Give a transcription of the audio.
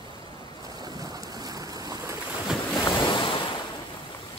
(no speech)